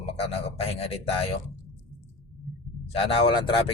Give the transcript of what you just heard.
Nakapahinga din tayo. Sana walang traffic.